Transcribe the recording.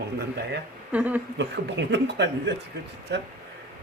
먹는다, 야? 너 이거 먹는 거 아니냐, 지금 진짜?